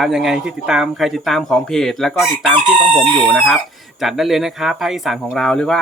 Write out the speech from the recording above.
ยังไงที่ติดตามใครติดตามของเพจ แล้วก็ติดตามคลิปของผมอยู่นะครับ จัดได้เลยนะครับภาคอีสานของเราหรือว่า